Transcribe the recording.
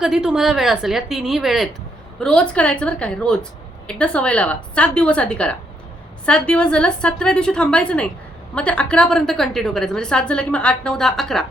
कधी तुम्हाला वेळ असेल या तिन्ही वेळेत रोज करायचं बरं काय. रोज एकदा सवय लावा. 7 दिवस आधी करा. 7 दिवस झालं, 7व्या दिवशी थांबायचं नाही, मग ते 11पर्यंत कंटिन्यू करायचं. म्हणजे 7 झालं की मग 8, 9, 10, 11.